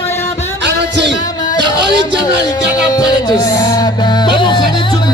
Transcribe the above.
Ɛno nti, the only general in Ghana politics. Mɔmɔ fa ne tum.